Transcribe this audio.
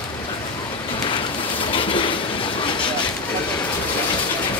(no speech)